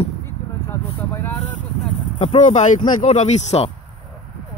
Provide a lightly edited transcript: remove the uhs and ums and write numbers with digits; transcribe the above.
Itt volt a baj, ráröltöz. Na próbáljuk meg oda-vissza.